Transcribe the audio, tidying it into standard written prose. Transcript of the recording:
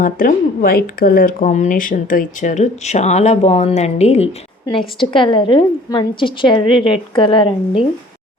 మాత్రం white colour కాంబినేషన్తో ఇచ్చారు. చాలా బాగుందండి. నెక్స్ట్ కలర్ మంచి cherry red colour అండి.